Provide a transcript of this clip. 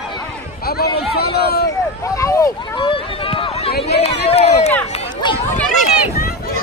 ¡Vamos, Gonzalo! ¡Qué buena, Nico!